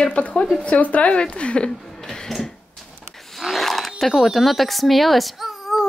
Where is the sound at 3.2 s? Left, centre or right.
Centre.